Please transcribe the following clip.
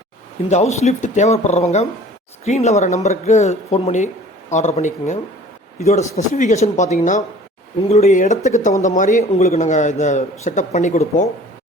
இந்த house lift தேவைப்படுறவங்க ஸ்க்ரீனில் வர நம்பருக்கு ஃபோன் பண்ணி ஆர்டர் பண்ணிக்கோங்க. இதோட ஸ்பெசிஃபிகேஷன் பார்த்தீங்கன்னா, உங்களுடைய இடத்துக்கு தகுந்த மாதிரி உங்களுக்கு நாங்கள் இதை செட்டப் பண்ணி கொடுப்போம்.